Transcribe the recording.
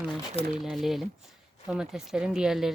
Hemen şöyle ilerleyelim. Domateslerin diğerleri.